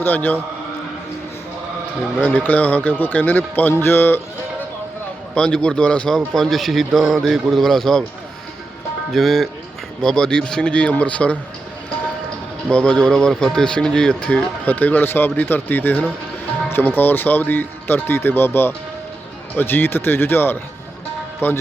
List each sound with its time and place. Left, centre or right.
0.0 s speech: left
2.2 s speech: left
5.3 s speech: centre
6.1 s speech: centre
9.1 s speech: centre; by 11.3 s left
12.6 s speech: centre
14.7 s speech: left